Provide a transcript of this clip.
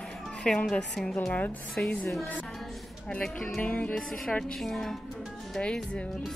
Fenda assim do lado, 6 euros. Olha que lindo esse shortinho, 10 euros.